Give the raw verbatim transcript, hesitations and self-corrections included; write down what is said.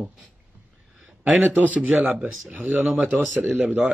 أين التوسل بجاه العباس؟ الحقيقة أنه ما توسل إلا بدعاء.